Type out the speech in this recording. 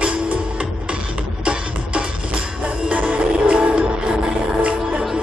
넌 나를 원하나요?